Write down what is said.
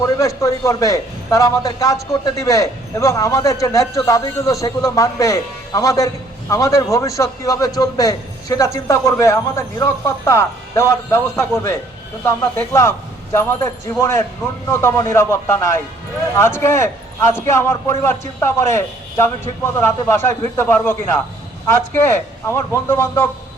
পরিবেশ তৈরি করবে, তারা আমাদের কাজ করতে দিবে এবং আমাদের যে ন্যায্য দাবিগুলো সেগুলো মানবে, আমাদের আমাদের ভবিষ্যৎ কিভাবে চলবে সেটা চিন্তা করবে, আমাদের নিরাপত্তা দেওয়ার ব্যবস্থা করবে। কিন্তু আমরা দেখলাম যে আমাদের জীবনের ন্যূনতম নিরাপত্তা নাই। আজকে আজকে আমার পরিবার চিন্তা করে যে আমি ঠিকমতো রাতে বাসায় ফিরতে পারবো কিনা। আজকে আমার বন্ধু বান্ধব।